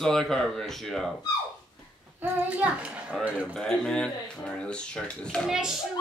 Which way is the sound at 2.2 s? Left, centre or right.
Right.